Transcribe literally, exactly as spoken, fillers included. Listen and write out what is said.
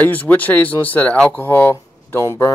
I use witch hazel instead of alcohol. Don't burn.